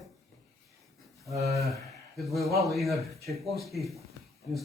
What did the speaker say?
Відвоювали Ігор Чайковський. Він.